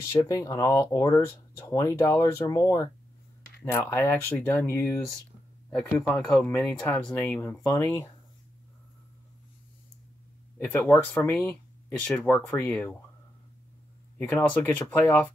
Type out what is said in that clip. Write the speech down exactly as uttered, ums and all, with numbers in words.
Shipping on all orders, twenty dollars or more. Now, I actually done used that coupon code many times and ain't even funny. If it works for me, it should work for you. You can also get your playoff